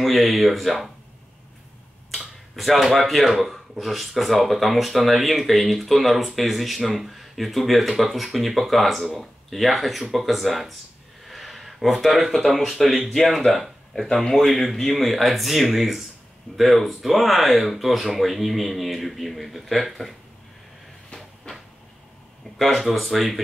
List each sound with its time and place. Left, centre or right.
0.0 s speech: centre
2.0 s speech: centre
21.5 s a sound: left
22.6 s speech: centre